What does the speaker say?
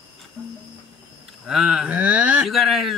হ্যাঁ, সিগারেট।